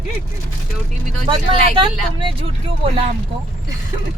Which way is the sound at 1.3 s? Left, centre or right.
Right.